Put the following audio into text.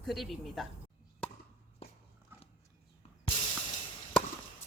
그립입니다.